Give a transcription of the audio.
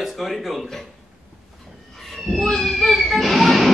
Детского ребенка. Боже, что ж такое?